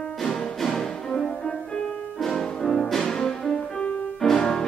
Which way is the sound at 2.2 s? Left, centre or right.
Centre.